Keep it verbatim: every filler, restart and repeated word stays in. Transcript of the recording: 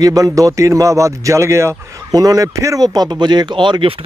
तकरीबन दो तीन माह बाद जल गया। उन्होंने फिर वो पंप मुझे एक और गिफ्ट।